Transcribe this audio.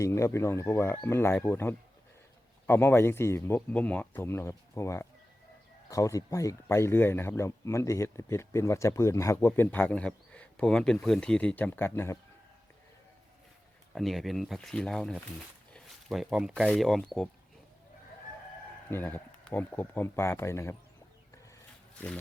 ทิ้งนะครับพี่น้องเพราะว่ามันหลายโพด เฮา เอามาไว้จั่งซี้บ่เหมาะสมหรอกครับ เพราะว่า เขาสิไปเรื่อยนะครับ แล้วมันสิเฮ็ดเป็นวัชพืชมากกว่าเป็นผักนะครับ เพราะมันเป็นพื้นที่ที่จำกัดนะครับ อันนี้ก็เป็นผักชีลาวนะครับ ไว้อ่อมไก่อ่อมกบ นี่นะครับ อ่อมกบอ่อมปลาไปนะครับ เห็นไหม